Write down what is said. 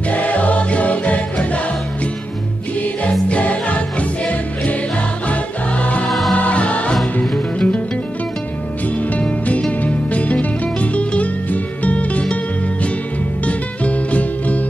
De odio, de crueldad, y desterrar por siempre la maldad.